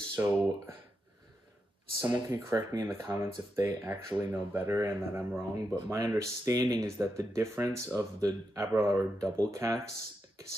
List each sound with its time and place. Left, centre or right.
0.1 s speech: centre
2.0 s speech: centre